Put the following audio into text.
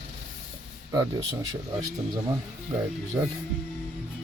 Radyosunu şöyle açtığım zaman gayet güzel.